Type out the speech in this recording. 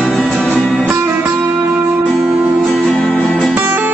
(no speech)